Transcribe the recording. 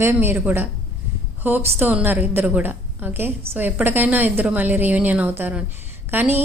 మీరు కూడా హోప్స్తో ఉన్నారు ఇద్దరు కూడా. ఓకే, సో ఎప్పటికైనా ఇద్దరు మళ్ళీ రీయూనియన్ అవుతారు అని. కానీ.